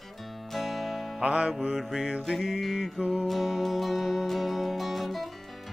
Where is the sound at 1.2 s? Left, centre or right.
Right.